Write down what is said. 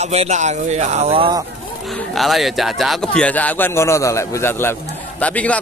Penak aku ya Allah. Alah ya caca, aku biasa aku kan ngono to lek pusat lab. Tapi.